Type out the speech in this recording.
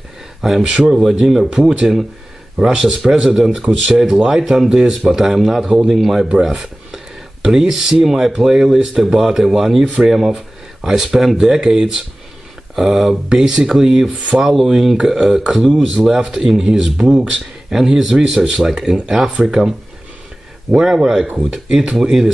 I am sure Vladimir Putin, Russia's president, could shed light on this, but I am not holding my breath. Please see my playlist about Ivan Yefremov. I spent decades basically following clues left in his books and his research, like in Africa, wherever I could. It is